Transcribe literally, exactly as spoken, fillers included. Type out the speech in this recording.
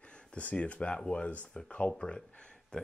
to see if that was the culprit.